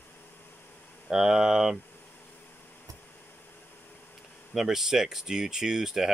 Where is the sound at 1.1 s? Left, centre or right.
Centre.